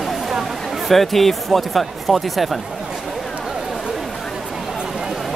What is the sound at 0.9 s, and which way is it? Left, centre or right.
Speech, centre.